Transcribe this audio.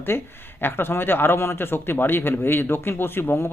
একটা সময়তে আরও মনে হচ্ছে শক্তি বাড়িয়ে ফেলবে। এই যে দক্ষিণ পশ্চিম বঙ্গোপসাগর।